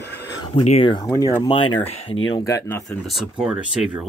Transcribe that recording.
When you're a miner and you don't got nothing to support or save your